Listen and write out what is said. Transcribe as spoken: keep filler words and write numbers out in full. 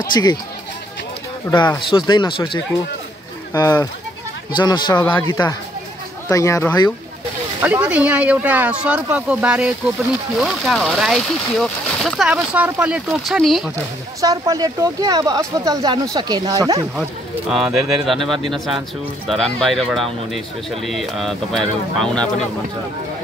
साँच्चीकै एउटा सोच्दै नसोचेको जनसहभागिता त यहाँ रह्यो। अलिकति यहाँ एउटा सर्पको बारेको पनि थियो, कहाँ हरायो कि के हो, जस्तो अब सर्पले टोक्छ नि, सर्पले टोक्यो अब अस्पताल जानु सकेन होइन। धेरै धेरै धन्यवाद दिन चाहन्छु। धरान बाहिरबाट आउनुहुने स्पेसली तपाईँहरू पाहुना पनि हुनुहुन्छ।